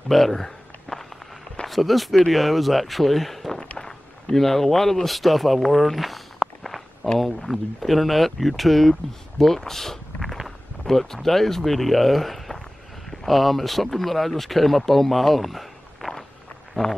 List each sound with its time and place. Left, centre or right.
0.1 s walk: centre
1.7 s speech: centre
3.7 s a sound: centre
7.2 s speech: centre
16.8 s speech: centre